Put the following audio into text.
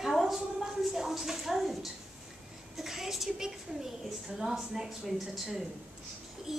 How else will the buttons get onto the coat? The coat's too big for me. It's to last next winter too.